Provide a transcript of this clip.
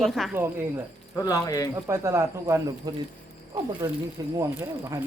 ค่ะ ลองเองแหละ ทดลองเอง เอาไปตลาดทุกวันเดี๋ยวพอดีก็มันเป็นยิงสีง่วงแท้ให้